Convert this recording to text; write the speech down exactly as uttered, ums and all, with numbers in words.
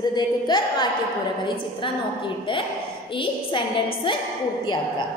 ദേഖ്കർ വാക്യ പൂര കരോ. ഈ ചിത്രം നോക്കിയിട്ട് ഈ സെന്റൻസ് പൂർത്തിയാക്കുക.